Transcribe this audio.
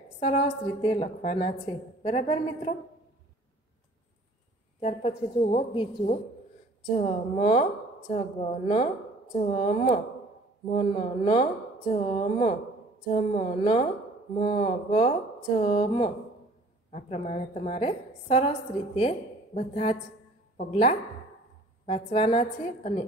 સરસ રીતે લખવાના છે, બરાબર મિત્રો? ત્યાર પછી જુઓ બીજું, જમ જગન જમ, મનન જમ, જમન મગ જમ. આ પ્રમાણે તમારે સરસ રીતે બધા જ પગલાં વાંચવાના છે અને